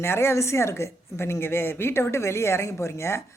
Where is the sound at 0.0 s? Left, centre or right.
Left.